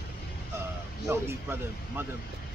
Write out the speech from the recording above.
No, leave brother, mother.